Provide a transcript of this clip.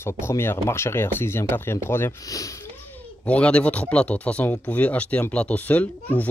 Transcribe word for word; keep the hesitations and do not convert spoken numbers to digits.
Soit première, marche arrière, sixième, quatrième, troisième. Vous regardez votre plateau. De toute façon, vous pouvez acheter un plateau seul ou.